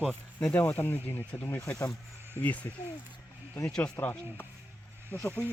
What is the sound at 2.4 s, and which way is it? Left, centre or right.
Speech, left.